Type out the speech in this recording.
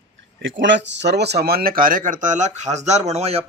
एकूणच सर्वसामान्य कार्यकर्त्याला खासदार बनवा या.